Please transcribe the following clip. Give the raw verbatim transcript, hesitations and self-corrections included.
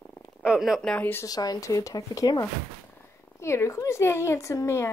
Oh, nope, now he's deciding to attack the camera. Here, who's that handsome man?